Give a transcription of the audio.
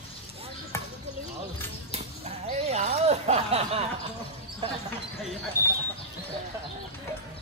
Dạ, cái lưới.